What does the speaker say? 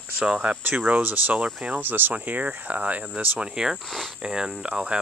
So I'll have two rows of solar panels, this one here and this one here, and I'll have